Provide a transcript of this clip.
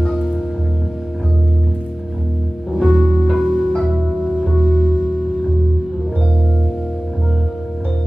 (no speech)